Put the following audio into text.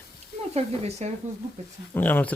Ну так дивися, як розлупиться. Не, оно все.